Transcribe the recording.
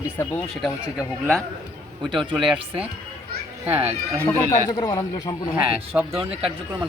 বিছাবো, সেটা হচ্ছে যে হোগলা, ওইটাও চলে আসছে। হ্যাঁ, আলহামদুলিল্লাহ। কার্যক্রম আলহামদুলিল্লাহ সম্পূর্ণ। হ্যাঁ, সব ধরনের কার্যক্রম।